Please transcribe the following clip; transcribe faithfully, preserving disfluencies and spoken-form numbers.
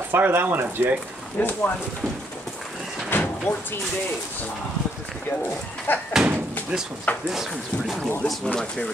Fire that one up, Jake. This one, fourteen days. Put this together. This one's this one's pretty cool. This is one of my favorite.